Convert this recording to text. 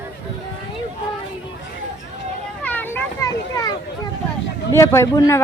બે ભાઈબંધના.